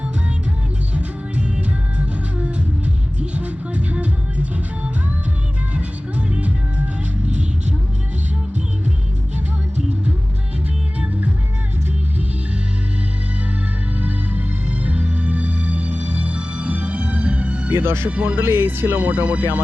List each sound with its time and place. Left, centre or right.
0.9 s music: right
5.7 s music: right
14.0 s music: right
17.7 s music: right
18.1 s speech: right
18.4 s speech: right
19.2 s speech: right